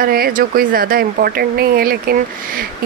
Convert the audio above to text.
है जो कोई ज़्यादा इम्पोर्टेंट नहीं है, लेकिन।